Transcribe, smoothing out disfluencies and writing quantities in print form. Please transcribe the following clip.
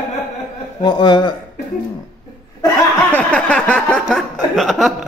Kok.